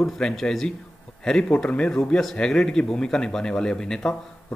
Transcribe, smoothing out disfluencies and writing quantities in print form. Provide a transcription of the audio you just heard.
Franchise Harry Potter में रूबियस Hagrid की भूमिका निभाने वाले अभिनेता।